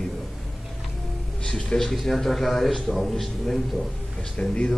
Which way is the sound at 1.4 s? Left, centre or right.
Centre.